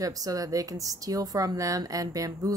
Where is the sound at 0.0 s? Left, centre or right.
Right.